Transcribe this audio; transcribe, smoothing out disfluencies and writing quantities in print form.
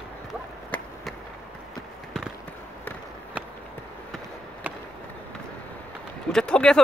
우제 턱에서.